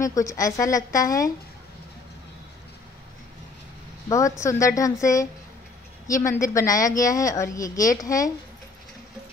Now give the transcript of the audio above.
में कुछ ऐसा लगता है। बहुत सुंदर ढंग से ये मंदिर बनाया गया है और ये गेट है।